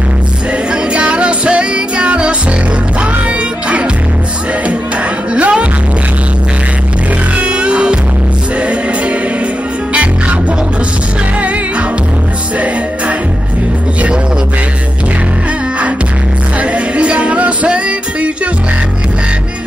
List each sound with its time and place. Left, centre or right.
0.7 s music: right
5.3 s music: right
7.3 s music: right
16.5 s music: right